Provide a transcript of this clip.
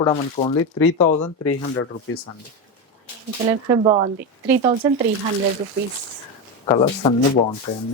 కూడా మనకు ఓన్లీ ₹3300 అండి. ఈ కలర్ కూడా బాగుంది. ₹3300. కలర్స్ అన్ని బాగుంటాయండి.